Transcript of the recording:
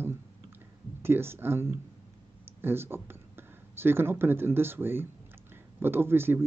TSM is open. So you can open it in this way, but obviously we